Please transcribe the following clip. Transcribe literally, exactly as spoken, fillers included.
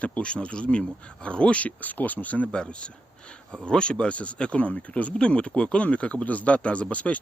Площина, зрозуміємо, гроші з космосу не беруться. Гроші беруться з економіки. То збудуємо таку економіку, яка буде здатна забезпечити.